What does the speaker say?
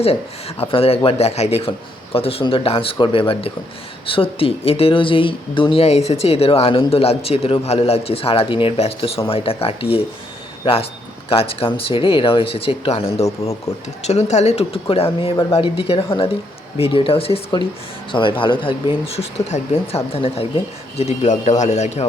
আপনাদের একবার দেখাই, দেখুন কত সুন্দর ডান্স করবে এবার দেখুন। সত্যি এদেরও যেই দুনিয়ায় এসেছে, এদেরও আনন্দ লাগছে, এদেরও ভালো লাগছে। সারাদিনের ব্যস্ত সময়টা কাটিয়ে কাজ কাম সেরে এরাও এসেছে একটু আনন্দ উপভোগ করতে। চলুন তাহলে টুকটুক করে আমি এবার বাড়ির দিকে রওনা দিই, ভিডিওটাও শেষ করি। সবাই ভালো থাকবেন, সুস্থ থাকবেন, সাবধানে থাকবেন। যদি ব্লগটা ভালো লাগে।